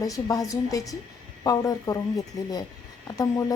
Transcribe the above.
थोडीशी भाजून त्याची पावडर करून घेतलेली आहे. आता मुलं.